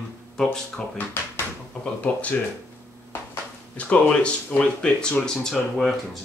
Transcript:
Boxed copy. I've got the box here. It's got all its bits, all its internal workings.